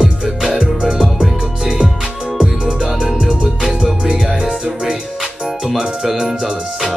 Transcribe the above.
You fit better in my wrinkled tee. We moved on to newer things, but we got history. Put my feelings all aside.